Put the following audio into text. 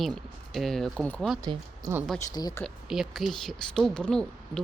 Кумквати, ну, бачите, який стовбур, ну,